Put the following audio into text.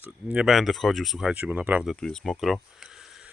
Nie będę wchodził, słuchajcie, bo naprawdę tu jest mokro.